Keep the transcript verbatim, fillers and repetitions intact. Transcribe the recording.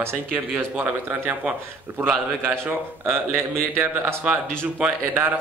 Cinquième, U S Port avec trente et un points. Pour la relégation, euh, les militaires de Asfa dix-huit points et Dara.